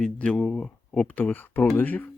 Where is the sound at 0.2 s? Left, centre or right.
Centre.